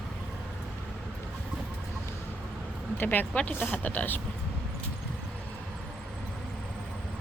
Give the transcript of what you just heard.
এটা back part, এটা হাতাটা আসবে।